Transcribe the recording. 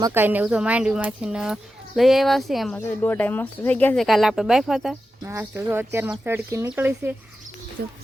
મકાઈને એવું તો માંડવીમાંથી ને લઈ આવ્યા છે. એમાં તો દોડાય મસ્ત થઈ ગયા છે. કાલે આપણે બાફા હતા. આજ તો જો અત્યારમાં સડકી નીકળી છે જો.